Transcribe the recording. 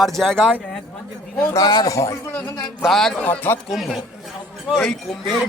জায়গায় প্রয়াগ হয়, প্রয়াগ অর্থাৎ কুম্ভ। এই কুম্ভের।